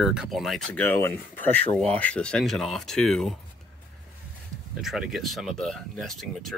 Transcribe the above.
A couple nights ago and pressure washed this engine off too, and try to get some of the nesting material.